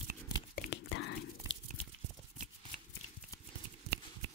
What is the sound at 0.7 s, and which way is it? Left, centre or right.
Whispering, left.